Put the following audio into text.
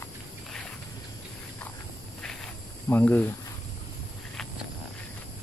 Mangga.